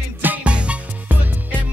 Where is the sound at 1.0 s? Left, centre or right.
Right.